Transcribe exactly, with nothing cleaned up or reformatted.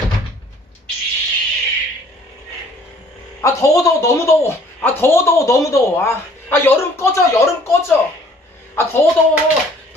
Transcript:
아, 더워 더워 너무 더워. 아, 더워 더워 너무 더워. 아, 아 여름 꺼져, 여름 꺼져. 아, 더워 더워.